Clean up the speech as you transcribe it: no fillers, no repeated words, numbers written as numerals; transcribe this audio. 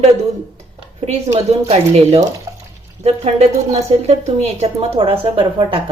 दूध फ्रीजमधून काढलेलं. जर थंड दूध नसेल तर तुम्ही याच्यात मग थोडासा बर्फ टाका.